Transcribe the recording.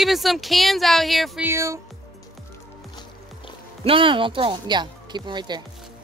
Even some cans out here for you. No, no, no, don't throw them. Yeah, keep them right there.